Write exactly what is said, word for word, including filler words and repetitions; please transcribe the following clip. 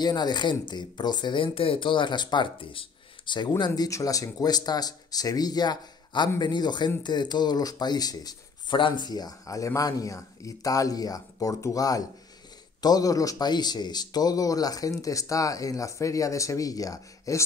Llena de gente procedente de todas las partes. Según han dicho las encuestas, Sevilla han venido gente de todos los países: Francia, Alemania, Italia, Portugal, todos los países, toda la gente está en la Feria de Sevilla.